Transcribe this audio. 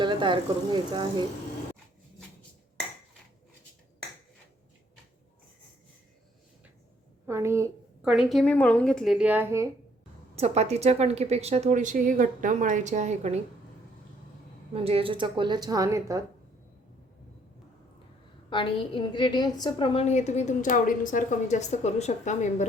तयार करून घ्यायचं आहे. आणि कणिक ही मी मळून घेतलेली आहे. चपातीच्या कणकीपेक्षा थोडीशी ही घट्ट मळायची आहे कणिक, म्हणजे याच्या चकोल्या छान येतात. आणि इन्ग्रेडियंट्सचं प्रमाण हे तुम्ही तुमच्या आवडीनुसार कमी जास्त करू शकता. मेंबर.